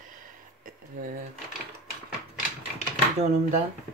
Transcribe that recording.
Bidonumdan.